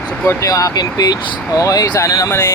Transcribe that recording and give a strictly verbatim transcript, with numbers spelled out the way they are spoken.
Support nyo yung aking page. Okay, sana naman eh.